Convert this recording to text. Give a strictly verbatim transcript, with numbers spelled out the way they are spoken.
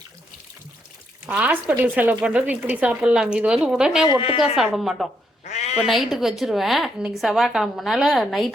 ஹாஸ்பிட்டலுக்கு செலவு பண்ணுறது இப்படி சாப்பிட்லாங்க. இது வந்து உடனே ஒட்டுக்கா சாப்பிட மாட்டோம். இப்போ நைட்டுக்கு வச்சுருவேன். இன்றைக்கி செவ்வாய்க்கிழமனால நைட்டு.